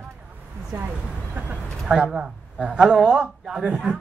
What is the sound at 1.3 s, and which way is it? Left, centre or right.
A man's voice, centre.